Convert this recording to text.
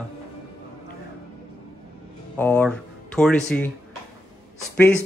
और थोड़ी सी स्पेस।